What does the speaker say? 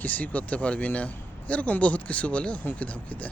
কিছুই করতে পারবি না, এরকম বহুত কিছু বলে হুমকি ধামকি দেয়।